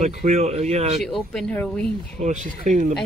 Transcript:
The quill, yeah. She opened her wing. Oh, she's cleaning the